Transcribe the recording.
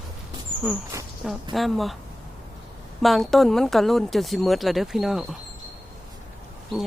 ดอกงามบ่ บางต้นมันก็ล่นจนสิหมดแล้วเด้อพี่น้อง